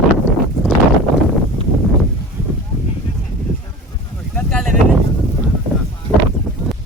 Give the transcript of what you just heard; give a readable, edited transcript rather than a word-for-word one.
काढले.